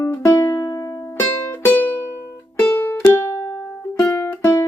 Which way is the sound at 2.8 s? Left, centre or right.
Left.